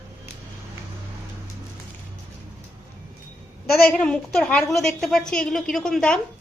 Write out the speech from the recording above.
দাদা, এখানে মুক্তোর হারগুলো দেখতে পাচ্ছি, এগুলো কিরকম দাম?